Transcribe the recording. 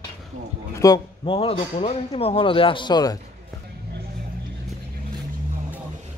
Xudo molxonada qo'yadi, molxonada yaxshi soladi.